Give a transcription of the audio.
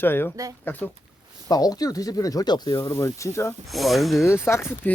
진짜예요? 네. 약속. 막 억지로 드실 필요는 절대 없어요, 여러분. 진짜. 와, 여러분들 삭스피.